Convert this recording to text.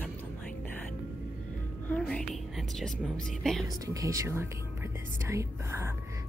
Something like that. Alrighty, that's just mosey about. Just in case you're looking for this type.